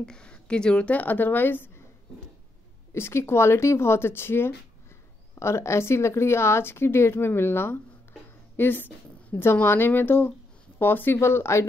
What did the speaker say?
की ज़रूरत है, अदरवाइज़ इसकी क्वालिटी बहुत अच्छी है। और ऐसी लकड़ी आज की डेट में मिलना इस ज़माने में तो पॉसिबल I.